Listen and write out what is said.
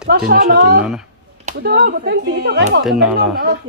Tên nó sẽ thì nó nè. Tên nó là.